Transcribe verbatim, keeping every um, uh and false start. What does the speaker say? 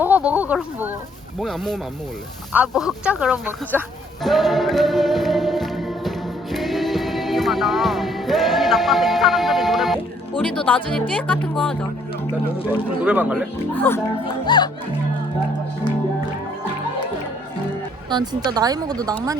먹어 먹어 그럼 먹어. 멍이 안 먹으면 안 먹을래. 아 먹자 그럼 먹자. 위험하다. 눈이 나빠서 이 사람들이 노래. 우리도 나중에 듀엣 같은 거 하자. 난 너무 좋아. 노래방 갈래? 난 진짜 나이 먹어도 낭만.